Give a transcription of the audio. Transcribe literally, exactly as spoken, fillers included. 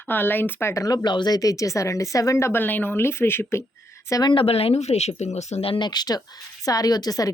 Lines ప్యాటర్న్లో blouse అయితే ఇచ్చేసారండి. Seven double nine only, free shipping. Seven double nine, free shipping వస్తుంది. And next sari వచ్చేసరికి.